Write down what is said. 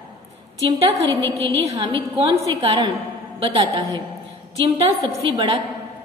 चिमटा खरीदने के लिए हामिद कौन से कारण बताता है? चिमटा सबसे बड़ा।